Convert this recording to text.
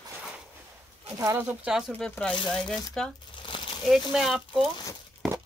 1850 रुपये प्राइस आएगा इसका। एक मैं आपको।